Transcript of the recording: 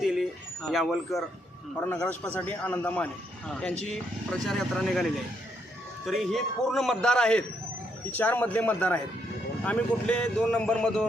तेली यावलकर और नगराध्यक्षपदासाठी आनंदा माने यांची प्रचार यात्रा निघालेली आहे. तरी ही पूर्ण मतदार आहेत, ही चार मधले मतदार आहेत. आम्ही कुठले 2 नंबरमधून.